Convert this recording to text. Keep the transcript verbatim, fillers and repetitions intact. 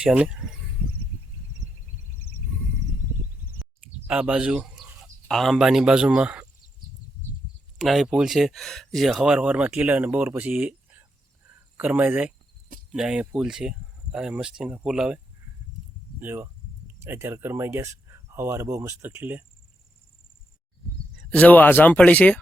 અને આ બાજુ આ આંબાની બાજુમાં આ એ ફૂલ છે જે હવાર હવારમાં ખીલે અને બપોર પછી કરમાઈ જાય. ને અહીંયા ફૂલ છે, આ મસ્તીના ફૂલ આવે. જો અત્યારે કરમાઈ ગયા છે, સવારે બહુ મસ્ત ખીલે. જુઓ, આ જામફળી છે.